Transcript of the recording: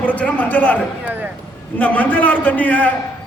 பிரச்சனை மஞ்சளாறு. இந்த மஞ்சளாறு தண்ணியை